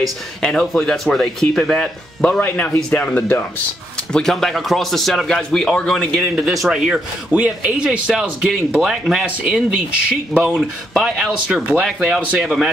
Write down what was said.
And hopefully that's where they keep him at. But right now, he's down in the dumps. If we come back across the setup, guys, we are going to get into this right here. We have AJ Styles getting Black Mass in the cheekbone by Aleister Black. They obviously have a match.